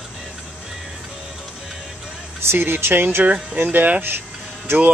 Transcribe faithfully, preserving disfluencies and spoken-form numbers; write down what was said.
C D changer in dash, dual